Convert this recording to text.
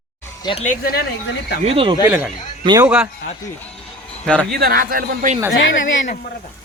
यातलं एक जण आहे ना, एक जण इथं. मी तो झोपेल खाली. मी येऊ का? हा, तू ये. जरा. इथं नाचायला पण पाहिजे ना. नाही ना, मी आहे ना.